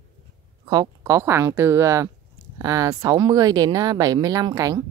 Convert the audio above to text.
Có khoảng từ 60 đến 75 cánh.